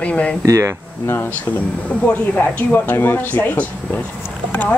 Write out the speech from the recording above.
You mean? Yeah. No, it's gonna. Whatever. Do you want a seat? No.